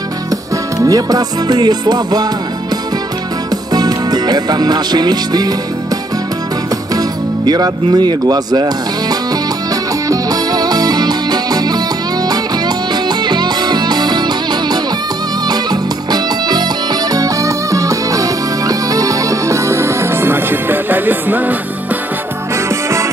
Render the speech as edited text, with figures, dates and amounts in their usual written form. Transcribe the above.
Непростые слова, это наши мечты и родные глаза. Значит, это весна.